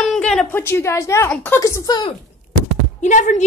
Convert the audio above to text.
I'm gonna put you guys down. I'm cooking some food. You never.